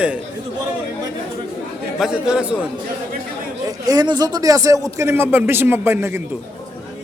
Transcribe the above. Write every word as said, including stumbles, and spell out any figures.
বাজে তো রাখুন। এখানে যতটি আছে উৎকানি মাপবেন, বেশি মাপবেন না কিন্তু।